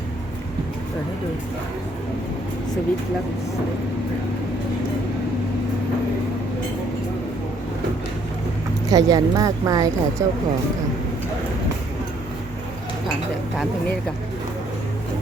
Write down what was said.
เปิดให้ดู สวิตลัก ขยันมากมายค่ะเจ้าของค่ะ ถามทางนี้ดีกว่า